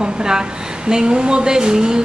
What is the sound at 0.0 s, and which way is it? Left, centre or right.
A woman's voice, centre.